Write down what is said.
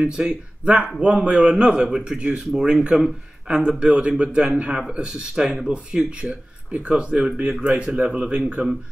That one way or another would produce more income, and the building would then have a sustainable future because there would be a greater level of income.